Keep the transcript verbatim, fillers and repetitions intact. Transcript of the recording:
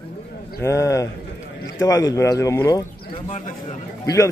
He. İlk defa gördüm herhalde ben bunu. Biliyorum.